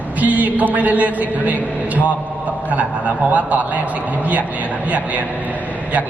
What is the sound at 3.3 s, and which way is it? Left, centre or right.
Speech, right.